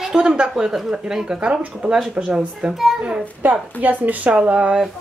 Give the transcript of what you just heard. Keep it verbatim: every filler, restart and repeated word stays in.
Что там такое, Вероника? Коробочку положи, пожалуйста. Так, я смешала.